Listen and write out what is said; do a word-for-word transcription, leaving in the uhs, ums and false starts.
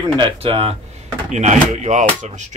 Given that uh, you know, you, you are also restricted.